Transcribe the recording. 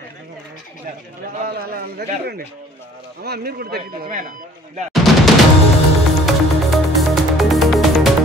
అమ్మా మీరు కూడా దగ్గర.